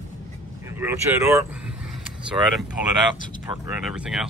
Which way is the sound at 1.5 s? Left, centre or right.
Centre.